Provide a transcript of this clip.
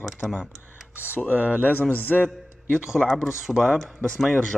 تمام. لازم الزيت يدخل عبر الصباب بس ما يرجع.